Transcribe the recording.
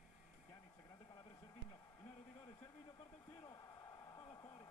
Pjanic, grande palla per Gervinho, in area di rigore, Gervinho parte il tiro, palla fuori.